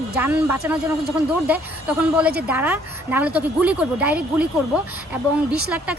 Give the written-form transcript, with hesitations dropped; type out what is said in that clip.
যান বাঁচানোর জন্য যখন দৌড় দেয় তখন বলে যে দাঁড়া, না হলে তোকে গুলি করবো, ডাইরেক্ট গুলি করব এবং 20 লাখ টাকা।